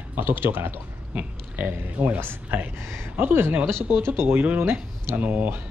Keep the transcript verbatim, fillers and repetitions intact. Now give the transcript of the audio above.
まあ、特徴かなと、うんえー、思います。はい。あとですね、私こうちょっといろいろね、あの